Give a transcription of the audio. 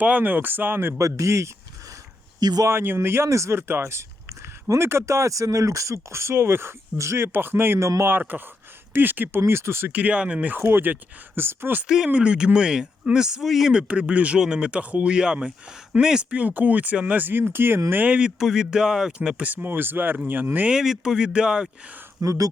пани Оксани Бабій Іванівни я не звертаюсь. Вони катаються на люксових джипах, на іномарках, пішки по місту Сокиряни не ходять, з простими людьми, не своїми приближеними та холуями, не спілкуються, на дзвінки не відповідають, на письмове звернення не відповідають. Ну до